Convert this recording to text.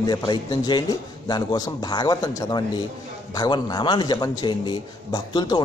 ప్రయత్నం చేయండి. దానికోసం భాగవతం చదవండి, భగవన్ నామాన్ని జపం చేయండి, భక్తులతో.